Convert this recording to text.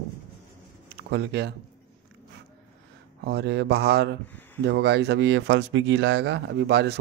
खुल गया। और ये बाहर देखो गाइस, अभी ये फर्श भी गीला आएगा, अभी बारिश।